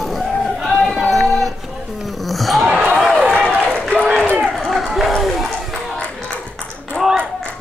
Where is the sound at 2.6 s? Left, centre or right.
Right.